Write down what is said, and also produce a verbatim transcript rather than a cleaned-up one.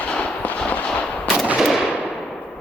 (no speech)